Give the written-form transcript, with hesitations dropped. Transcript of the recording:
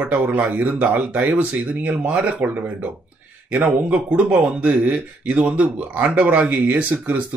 பட்டவர்களாக இருந்தால் தயவு செய்து நீங்கள் மாறிக்கொள்ள வேண்டும். ஏன்னா உங்க குடும்பம் வந்து இது வந்து ஆண்டவராகிய இயேசு கிறிஸ்து.